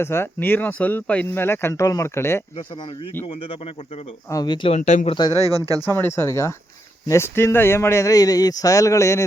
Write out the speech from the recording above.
Sir, ನೀರನ್ನ ಸ್ವಲ್ಪ ಇನ್ಮೇಲೆ ಕಂಟ್ರೋಲ್ ಮಾಡ್ಕೊಳ್ಳಿ. ಇಲ್ಲ ಸರ್, ನಾನು ವೀಕ್ ಒಂದೇ ದಪ್ಪನೇ ಕೊಡ್ತಿರೋದು. Weekly one time ಕೊಡ್ತಾ ಇದ್ರೆ, ಈಗ ಒಂದು ಕೆಲಸ ಮಾಡಿ ಸರ್. ಈಗ ನೆಕ್ಸ್ಟಿಂದ ಏನು ಮಾಡಿ ಅಂದರೆ, ಇಲ್ಲಿ ಈ ಸಾಯಲ್ಗಳು ಏನಿದೆ.